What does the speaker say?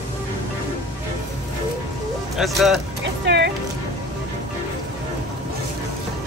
Esther. Esther.